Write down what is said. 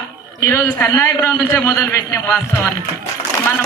ఈరోజు కన్నాయిగూడెం నుంచే మొదలు పెట్టినాం. వాస్తవానికి మన.